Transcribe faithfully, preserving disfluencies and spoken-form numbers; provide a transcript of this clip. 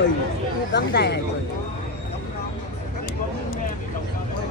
Gangdai hai.